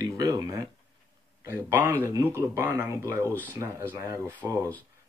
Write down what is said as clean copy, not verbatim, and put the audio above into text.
Real, man. Like a bomb, a nuclear bomb, I'm gonna be like, oh snap, that's Niagara Falls.